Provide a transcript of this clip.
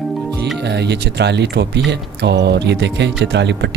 जी ये चित्राली टोपी है और ये देखें चित्राली पट्टी।